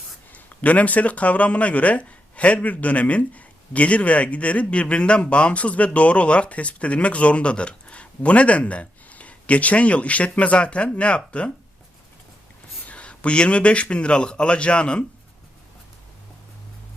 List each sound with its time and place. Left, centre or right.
0.3 s speech: left
12.8 s speech: left